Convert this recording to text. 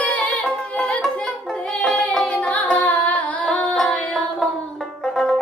গেঁথে দে না আমার।